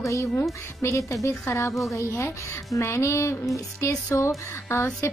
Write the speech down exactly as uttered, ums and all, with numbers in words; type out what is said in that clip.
गई हूँ, मेरी तबीयत ख़राब हो गई है। मैंने स्टेज शो से।